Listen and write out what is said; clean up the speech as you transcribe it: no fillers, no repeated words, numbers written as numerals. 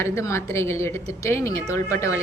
மருந்து மாத்திரைகள் எடுத்துகிட்டு நீங்கள் தோள்பட்டை வலி.